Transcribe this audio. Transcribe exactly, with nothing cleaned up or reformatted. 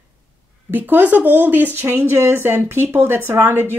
Because of all these changes and people that surrounded you.